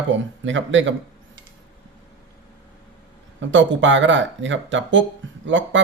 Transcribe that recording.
ผมนี่ครับเล่นกับ น้ำเต้าปูปลาก็ได้นี่ครับจับปุ๊บล็อกปั๊บ